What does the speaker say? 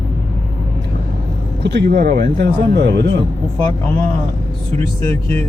Kutu gibi araba. Enteresan bir araba değil mi? Çok ufak ama sürüş zevki.